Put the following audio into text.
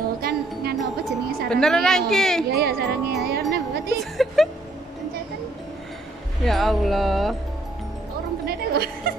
Kan nganu apa jenenge sarangnya. Bener lagi. Iya, sarangnya. Ya nek berarti pencetan. Ya Allah. Orang kena deh.